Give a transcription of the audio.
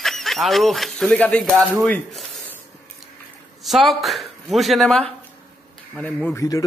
আৰু চুলি কাটি গা ধুই চাওক মোৰ চিনেমা, মানে মোৰ ভিডিঅ'টো।